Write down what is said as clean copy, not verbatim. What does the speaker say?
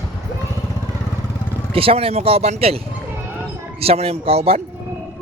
Kisa man imong kauban, Kel? Kisa man imong kauban?